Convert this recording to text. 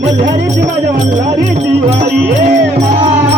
मल्हारीची माझ्या मल्हारीची वारी.